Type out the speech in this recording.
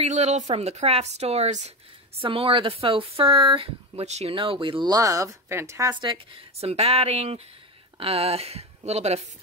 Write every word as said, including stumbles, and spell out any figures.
Little from the craft stores, some more of the faux fur, which you know we love. Fantastic. Some batting, uh, a little bit of